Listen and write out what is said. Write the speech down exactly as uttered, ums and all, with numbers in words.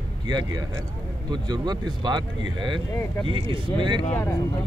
किया गया है। तो ज़रूरत इस बात की है कि इसमें।